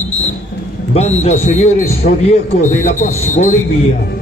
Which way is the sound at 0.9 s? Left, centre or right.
Left.